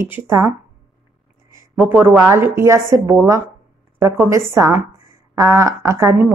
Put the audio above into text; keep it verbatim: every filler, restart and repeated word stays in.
Tá? Vou pôr o alho e a cebola pra começar a, a carne moída.